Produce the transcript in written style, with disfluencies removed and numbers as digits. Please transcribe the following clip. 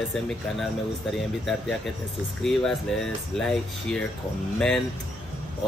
En mi canal me gustaría invitarte a que te suscribas, le des like, share, comment.